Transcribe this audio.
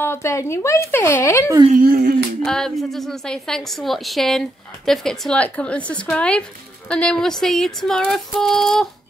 Ben, you waving? So I just want to say thanks for watching. Don't forget to like, comment and subscribe. And then we'll see you tomorrow for...